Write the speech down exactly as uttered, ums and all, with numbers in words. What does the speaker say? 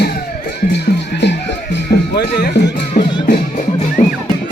పోయితే.